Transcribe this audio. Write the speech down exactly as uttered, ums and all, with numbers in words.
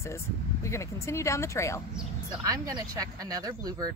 We're gonna continue down the trail. So I'm gonna check another bluebird.